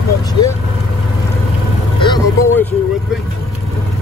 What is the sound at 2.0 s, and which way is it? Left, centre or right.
Speech, centre.